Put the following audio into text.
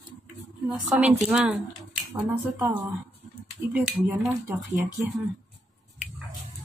Nó comment gì mà. Và nó sẽ to. Ít biết cũng nó cho khía kia.